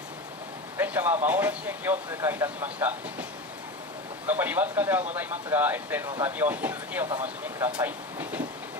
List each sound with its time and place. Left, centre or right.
0.7 s speech: centre
4.3 s speech: centre